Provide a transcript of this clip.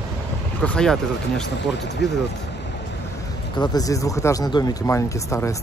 Только Хаят этот, конечно, портит вид этот. Когда-то здесь двухэтажные домики маленькие, старые.